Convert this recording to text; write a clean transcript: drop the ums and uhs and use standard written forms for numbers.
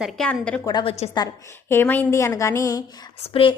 అందరూ కూడా వచ్చేస్తారు. ఏమైంది అనగానే స్ప్రే.